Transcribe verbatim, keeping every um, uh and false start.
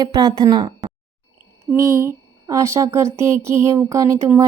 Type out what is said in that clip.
प्रार्थना. मी आशा करते की हे उखाणे तुम्हाला.